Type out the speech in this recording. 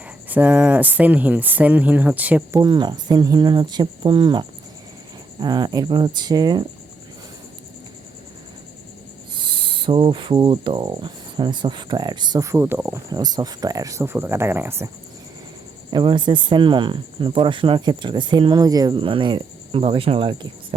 সেনহিন, সেনহিন হচ্ছে পণ্য, সেনহিন হচ্ছে পণ্য। এরপর হচ্ছে সোফুতো মানে সফটওয়্যার, সোফুতো সফটওয়্যার, সোফুতো কাতাকানা আছে। এরপর হচ্ছে সেনমন মানে পড়াশোনার ক্ষেত্রে, সেনমন ওই যে মানে ভোকেশনাল আর কি।